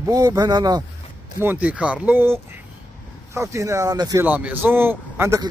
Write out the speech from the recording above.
بوب هنا أنا مونتي كارلو خاوتي، هنا رانا في la maison عندك.